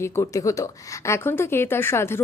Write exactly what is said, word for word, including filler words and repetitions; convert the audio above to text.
করতে হতো। এখন থেকে তা সাধারণ।